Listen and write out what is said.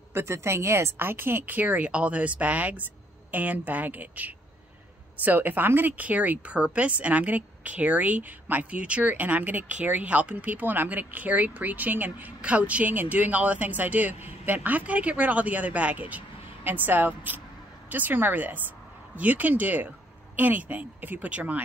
But the thing is, I can't carry all those bags and baggage. So if I'm going to carry purpose and I'm going to carry my future and I'm going to carry helping people and I'm going to carry preaching and coaching and doing all the things I do, then I've got to get rid of all the other baggage. And so just remember this. You can do anything if you put your mind.